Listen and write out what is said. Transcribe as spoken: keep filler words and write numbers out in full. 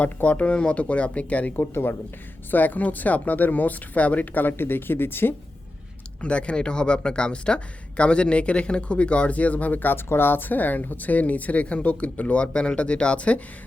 But কটনের মতো করে আপনি ক্যারি করতে পারবেন। সো এখন হচ্ছে আপনাদের মোস্ট ফেভারিট কালারটি দেখিয়ে দিচ্ছি। দেখেন, এটা হবে আপনার কামিজটা। কামিজের নেকের এখানে খুবই গর্জিয়াসভাবে কাজ করা আছে অ্যান্ড হচ্ছে নিচের এখান তো কিন্তু লোয়ার প্যানেলটা যেটা আছে।